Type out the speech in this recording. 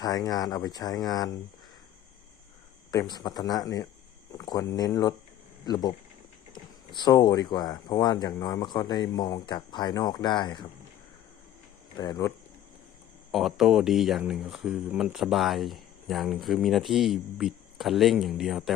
ช้งานเอาไปใช้งาน เต็มสมรรถนะเนี่ย ควรเน้นรถระบบ โซ่ดีกว่า เพราะว่าอย่างน้อยมันก็ได้มองจากภายนอกได้ครับ แต่รถ ออโต้ดีอย่างหนึ่งก็คือมันสบายอย่างหนึ่งคือมีหน้าที่บิดคันเร่งอย่างเดียวแต่